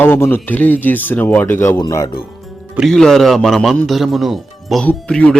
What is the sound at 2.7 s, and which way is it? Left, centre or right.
Speech, centre.